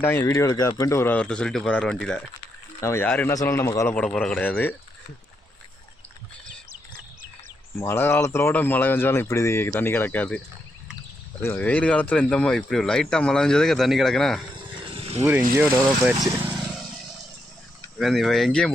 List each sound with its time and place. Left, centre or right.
0.0 s speech: centre
7.8 s speech: centre
11.4 s speech: centre
14.8 s vehicle: right
15.2 s speech: centre
16.2 s vehicle: centre
18.0 s speech: centre